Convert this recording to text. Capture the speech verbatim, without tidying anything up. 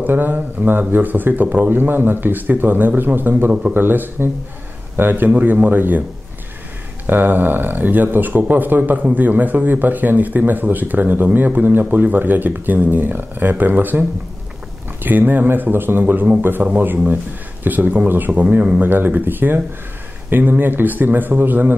Να διορθωθεί το πρόβλημα, να κλειστεί το ανέβρισμα ώστε να μην προκαλέσει ε, καινούργια αιμορραγία. Ε, για το σκοπό αυτό υπάρχουν δύο μέθοδοι. Υπάρχει η ανοιχτή μέθοδος, η κρανιοτομία, που είναι μια πολύ βαριά και επικίνδυνη επέμβαση, και η νέα μέθοδος των εμβολισμών που εφαρμόζουμε και στο δικό μας νοσοκομείο με μεγάλη επιτυχία είναι μια κλειστή μέθοδος, δεν